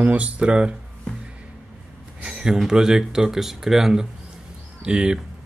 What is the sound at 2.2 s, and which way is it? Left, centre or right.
Speech, centre.